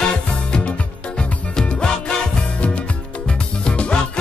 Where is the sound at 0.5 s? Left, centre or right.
Centre.